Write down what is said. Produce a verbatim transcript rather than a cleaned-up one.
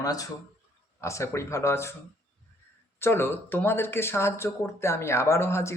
আছো? আশা করি ভালো আছো। চলো, তোমাদেরকে সাহায্য করতে আমি আবারও হাজির।